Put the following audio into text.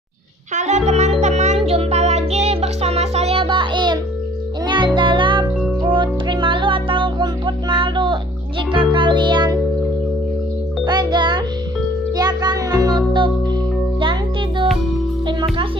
Halo teman-teman, jumpa lagi bersama saya Baim. Ini adalah putri malu atau rumput malu. Jika kalian pegang, dia akan menutup dan tidur. Terima kasih.